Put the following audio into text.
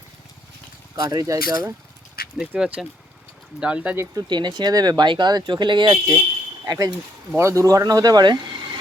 কাটারি চাইতে হবে। দেখতে পাচ্ছেন ডালটা যে একটু টেনে ছিঁড়ে দেবে, বাইকওয়ালাদের চোখে লেগে যাচ্ছে, একটা বড় দুর্ঘটনা হতে পারে।